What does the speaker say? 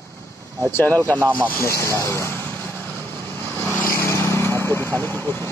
Channel का नाम आपने सुना होगा। आपको दिखाने की कोशिश।